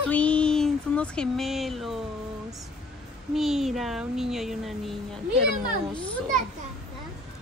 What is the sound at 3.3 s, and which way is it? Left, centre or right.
A child's voice, centre.